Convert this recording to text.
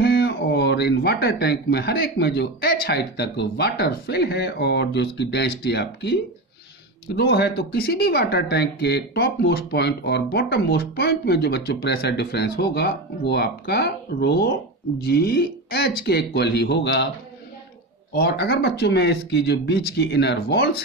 हैं और in water tank में हर एक में जो एच हाइट तक वाटर फिल है और जो उसकी डेंसिटी आपकी रो है, तो किसी भी वाटर टैंक के top most point और bottom most point में जो बच्चों प्रेशर डिफरेंस होगा वो आपका रो जी एच के इक्वल ही होगा। और अगर बच्चों में इसकी जो बीच की इनर वॉल्स।